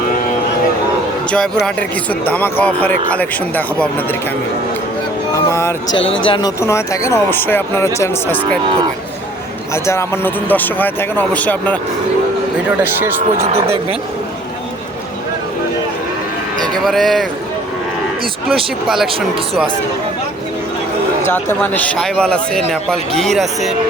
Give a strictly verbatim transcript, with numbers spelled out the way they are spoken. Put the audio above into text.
জয়পুরহাটের কিছু ধামাকা অফারে কালেকশন দেখাবো আপনাদেরকে আমি। আমার চ্যানেলে যারা নতুন হয়ে থাকেন, অবশ্যই আপনারা চ্যানেল সাবস্ক্রাইব করবেন। আর যারা আমার নতুন দর্শক হয়ে থাকেন, অবশ্যই আপনারা ভিডিওটা শেষ পর্যন্ত দেখবেন। একেবারে এক্সক্লুসিভ কালেকশন কিছু আছে, যাতে মানে সাইবাল আছে, নেপাল গির আছে।